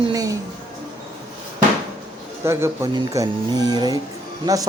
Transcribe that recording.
தகப்பனின் கண்ணீரை.